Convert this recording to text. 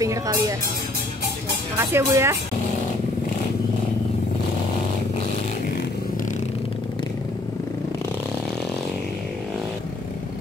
Pinggir kali ya. Makasih ya Bu ya.